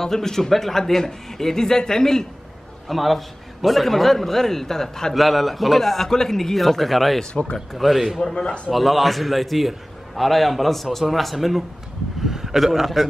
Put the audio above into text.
هطير من الشباك لحد هنا. هي دي إزاي تتعمل؟ أنا ما أعرفش. بقول لك ما تغير البتاع ده التحدي. لا لا لا، خلاص. ممكن اكل لك النجيله. فكك يا ريس، فكك. غير إيه؟ والله العظيم لا يطير. على رأي امبولانس، هو سوبرمان أحسن منه. إيه ده؟